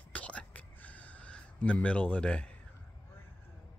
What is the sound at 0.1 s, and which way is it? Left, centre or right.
Whispering, centre.